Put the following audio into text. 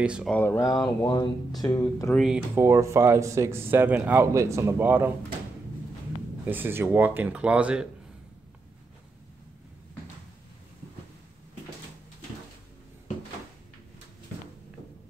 All around, 1, 2, 3, 4, 5, 6, 7 outlets on the bottom. This is your walk-in closet.